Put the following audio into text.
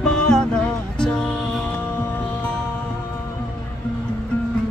पाना।